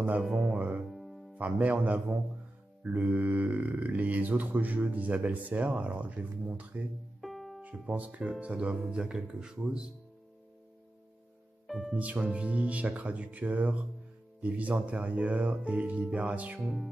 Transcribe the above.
En avant, enfin met en avant les autres jeux d'Isabelle Serre. Alors je vais vous montrer, je pense que ça doit vous dire quelque chose. Donc mission de vie, chakra du cœur, des vies antérieures et libération.